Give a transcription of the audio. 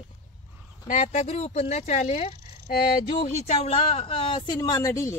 Mehta group എന്ന് വെച്ചാല് Juhi Chawla cinema നടിയില്ലേ?